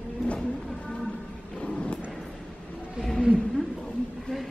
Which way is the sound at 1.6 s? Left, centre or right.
Left.